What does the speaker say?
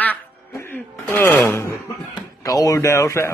Go down south.